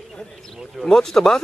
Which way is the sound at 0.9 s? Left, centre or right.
Centre.